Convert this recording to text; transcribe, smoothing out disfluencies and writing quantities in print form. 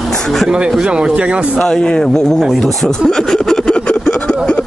すいません、じゃあもう引き上げます。あ、いえいえ、僕も移動します。